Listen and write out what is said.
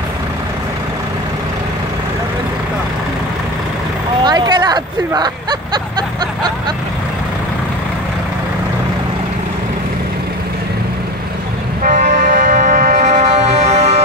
¡Ay, qué lástima!